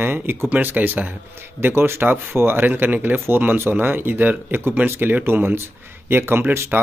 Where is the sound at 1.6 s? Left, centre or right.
Right.